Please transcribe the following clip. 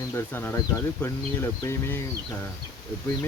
பெருசாக நடக்காது. பெண் முயல் எப்பயுமே.